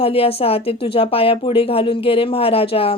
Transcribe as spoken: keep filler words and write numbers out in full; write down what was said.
झाली असा ते तुझ्या पायापुढे घालून घे रे महाराजा.